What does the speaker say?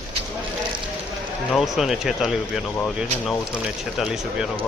946 રૂપિયાનો ભાવ થયો છે. 946 રૂપિયાનો ભાવ.